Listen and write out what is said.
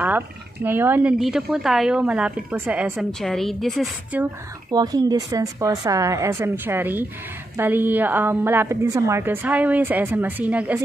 Up. Ngayon, nandito po tayo, malapit po sa SM Cherry. This is still walking distance po sa SM Cherry. Bali, malapit din sa Marcos Highway, sa SM Masinag. As